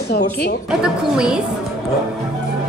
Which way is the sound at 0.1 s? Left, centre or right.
Left.